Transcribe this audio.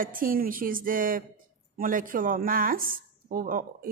Tin, which is the molecular mass.